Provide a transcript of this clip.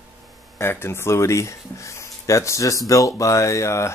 Acting fluidy. That's just built by